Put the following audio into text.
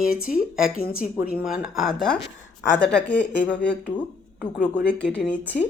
নিয়েছি 1 ইঞ্চি পরিমাণ আদা। আদাটাকে এইভাবে একটু টুকরো করে কেটে নিচ্ছি।